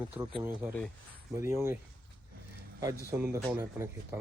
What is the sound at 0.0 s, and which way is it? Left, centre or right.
Speech, centre.